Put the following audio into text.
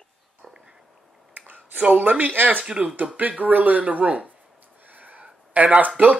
So let me ask you the big gorilla in the room. And I've built